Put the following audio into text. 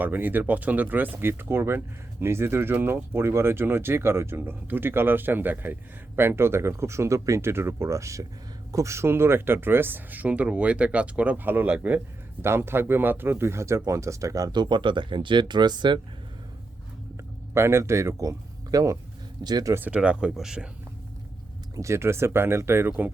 পারবেন। ঈদের পছন্দের ড্রেস গিফট করবেন নিজেদের জন্য, পরিবারের জন্য, যে কারোর জন্য। দুটি কালার আমি দেখাই। প্যান্টটাও দেখেন খুব সুন্দর প্রিন্টেডের উপর আসছে। খুব সুন্দর একটা ড্রেস, সুন্দর ওয়েতে কাজ করা, ভালো লাগবে। দাম থাকবে মাত্র 2050 টাকা। আর দোপাট্টা দেখেন, যে ড্রেসের প্যানেলটা এরকম, কেমন? যে ড্রেস এটা রাখো ওই পাশে, যে ড্রেসের প্যানেলটা এরকম।